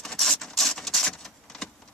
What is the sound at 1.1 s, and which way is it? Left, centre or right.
Vehicle, centre.